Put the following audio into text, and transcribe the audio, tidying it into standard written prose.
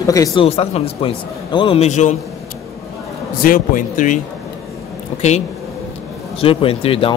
Okay, so starting from this point, I want to measure 0.3, okay, 0.3 down.